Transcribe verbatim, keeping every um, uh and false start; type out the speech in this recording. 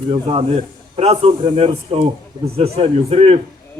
Związany pracą trenerską w Zrzeszeniu Zryw.